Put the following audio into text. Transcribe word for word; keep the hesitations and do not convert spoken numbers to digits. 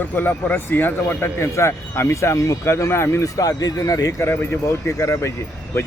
कोल्हापुरात सिंहाचा वाटा त्यांचा आहे. आम्ही सा- आम्ही मुक्कादम आहे, आम्ही नुसतं आदेश देणार, हे करायला पाहिजे भाऊ, ते करायला पाहिजे.